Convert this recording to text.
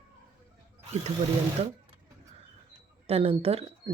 इथपर्यंत. त्यानंतर.